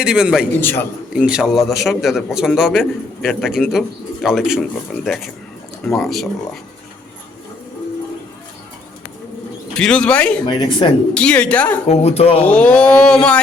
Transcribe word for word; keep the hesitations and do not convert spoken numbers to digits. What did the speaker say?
দিবেন ভাই? ইনশাল্লাহ। ইনশাল্লাহ। দর্শক, যাদের পছন্দ হবে পেয়ারটা কিন্তু কালেকশন করবেন। দেখেন, মাশাল্লাহ। ফিরোজ ভাই। ভাই, দেখছেন? কি এটা? কবুতর। ও মাই।